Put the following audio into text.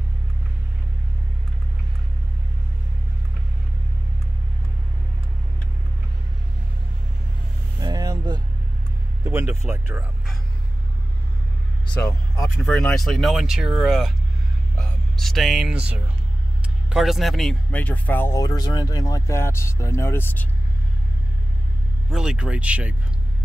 And the window deflector up. So optioned very nicely. No interior stains, or car doesn't have any major foul odors or anything like that that I noticed. Really great shape.